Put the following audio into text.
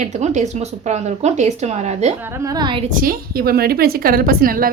எடுத்துக்கும். டேஸ்ட் ரொம்ப சூப்பராக வந்துருக்கும், டேஸ்ட்டும் மாறாது. அரை மணி நேரம் ஆயிடுச்சு. இப்போ நம்ம ரெடி பண்ணி வச்சு கடலை பாசி நல்லா.